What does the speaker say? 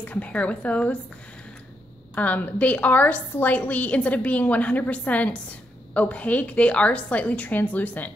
Compare with those. They are slightly, instead of being 100% opaque, they are slightly translucent.